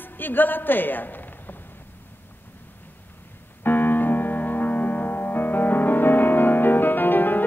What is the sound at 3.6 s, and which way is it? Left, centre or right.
Music, left.